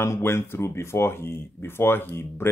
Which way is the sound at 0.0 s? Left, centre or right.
Left.